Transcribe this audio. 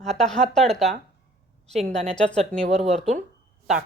आता हा तडका शेंगदाण्याच्या चटणीवर वरतून टाक.